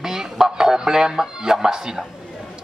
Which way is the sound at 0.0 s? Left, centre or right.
Centre.